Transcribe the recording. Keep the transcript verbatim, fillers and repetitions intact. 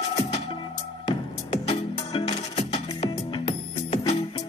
(no speech)